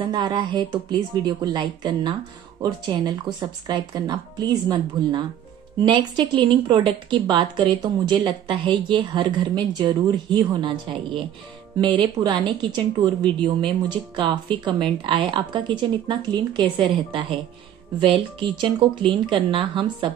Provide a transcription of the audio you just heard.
पसंद आ रहा है तो प्लीज़ वीडियो को लाइक करना और चैनल को सब्सक्राइब करना प्लीज़ मत भूलना। Next cleaning product की बात करें तो मुझे लगता है ये हर घर में ज़रूर ही होना चाहिए। मेरे पुराने kitchen tour video में मुझे काफ़ी कमेंट आए, आपका किचन इतना क्लीन कैसे रहता है। वेल, किचन को क्लीन करना हम सब।